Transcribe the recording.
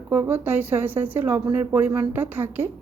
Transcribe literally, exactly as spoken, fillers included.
করব, তাই সয়া সসে লবণের পরিমাণটা থাকে।